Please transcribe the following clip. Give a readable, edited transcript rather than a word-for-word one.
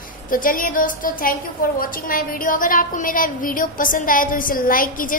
तो चलिए दोस्तों, thank you for watching my video. अगर आपको मेरा वीडियो पसंद आए तो इसे लाइक कीजिए।